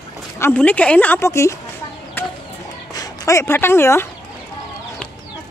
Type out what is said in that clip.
Ambune gak enak apa ki? Kayak batang ya.